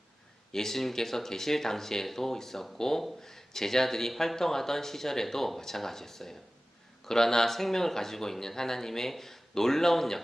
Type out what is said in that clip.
예수님께서 계실 당시에도 있었고 제자들이 활동하던 시절에도 마찬가지였어요. 그러나 생명을 가지고 있는 하나님의 놀라운